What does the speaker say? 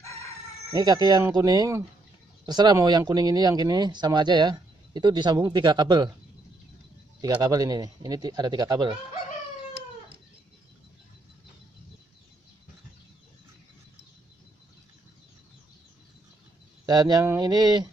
Ini kaki yang kuning, terserah mau yang kuning ini, yang ini sama aja ya. Itu disambung 3 kabel. 3 kabel ini nih. Ini ada 3 kabel. Dan yang ini